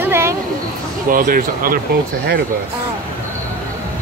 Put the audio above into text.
Moving. Well, there's other boats ahead of us. Oh.